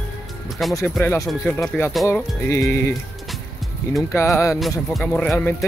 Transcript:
Buscamos siempre la solución rápida a todo y nunca nos enfocamos realmente.